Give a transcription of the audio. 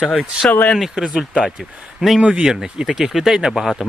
Досягають шалених результатів, неймовірних, і таких людей набагато.